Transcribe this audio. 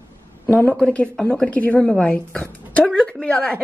No, I'm not going to give your room away. God, don't look at me like that.